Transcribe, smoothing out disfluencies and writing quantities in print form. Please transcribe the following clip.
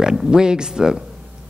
Red wigs, the